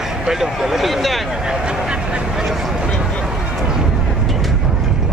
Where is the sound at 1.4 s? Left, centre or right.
Centre.